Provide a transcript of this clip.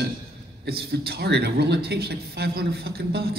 It's retarded. A roll of tape's like 500 fucking bucks.